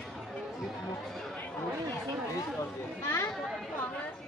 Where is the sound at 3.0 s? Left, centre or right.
Left.